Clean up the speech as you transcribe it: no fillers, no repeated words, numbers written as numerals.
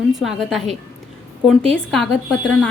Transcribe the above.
स्वागत आहे. कोणतेच कागदपत्र.